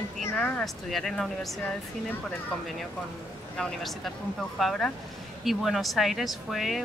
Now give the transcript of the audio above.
Argentina a estudiar en la Universidad de Cine por el convenio con la Universidad Pompeu Fabra, y Buenos Aires fue